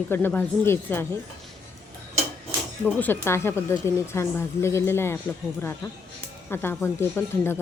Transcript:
इकडनं भाजून घ्यायचं आहे. बघू शकता, अशा पद्धतीने छान भाजलं गेलेलं आहे आपलं खोबरं. आता आपण ते पण थंड.